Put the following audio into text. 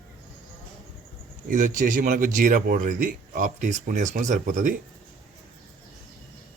ఇది వచ్చేసి మనకు జీరా పౌడర్, ఇది half tea spoon వేసుకొని సరిపోతుంది.